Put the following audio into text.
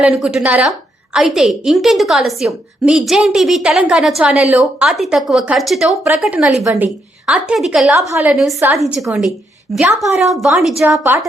అనుకుంటున్నారా? అయితే ఇంకెందుకు ఆలస్యం? మీ జేఎన్టీవీ తెలంగాణ ఛానల్లో అతి తక్కువ ఖర్చుతో ప్రకటనలివ్వండి. అత్యధిక లాభాలను సాధించుకోండి. వ్యాపార, వాణిజ్య, పాఠ.